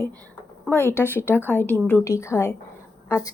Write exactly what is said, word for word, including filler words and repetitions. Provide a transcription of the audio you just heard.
বা এটা সেটা খায়, ডিম রুটি খায়। আজ।